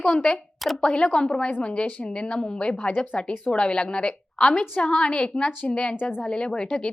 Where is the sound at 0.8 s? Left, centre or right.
Centre.